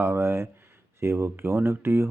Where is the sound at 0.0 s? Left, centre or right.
Right.